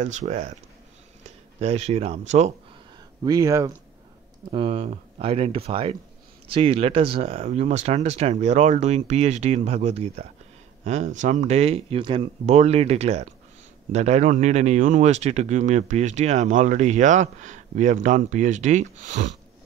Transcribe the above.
Elsewhere. Jai Shri Ram. So, we have identified. See, let us, you must understand, we are all doing PhD in Bhagavad Gita. Someday you can boldly declare that I don't need any university to give me a PhD. I am already here. We have done PhD.